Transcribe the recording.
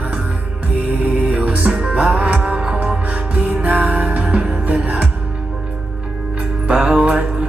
Iyo, saan ba ako dinadala? Bawat